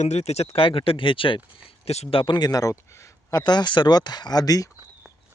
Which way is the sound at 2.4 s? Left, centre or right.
Left.